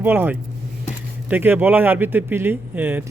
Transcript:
বলা হয়, এটাকে বলা হয় আরবিতে পিলি।